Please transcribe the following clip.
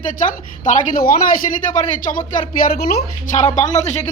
চান তারা কিন্তু অনায়াসে নিতে পারেন এই চমৎকার পেয়ারগুলো সারা বাংলাদেশে।